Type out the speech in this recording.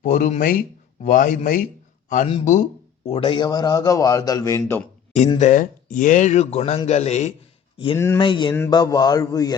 பொறுமை, வாய்மை, அன்பு உடையவராக வாழ்தல் வேண்டும். இந்த 7 குணங்களே இன்மை இன்ப வாழ்வு.